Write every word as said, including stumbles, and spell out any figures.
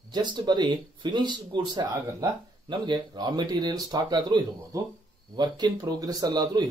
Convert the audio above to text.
Just ಬರೀ finished goods ಆಗಲ್ಲ, ನಮಗೆ raw material stock ಆದ್ರೂ ಇರಬಹುದು, work in progress ಅಲ್ಲಾದ್ರೂ.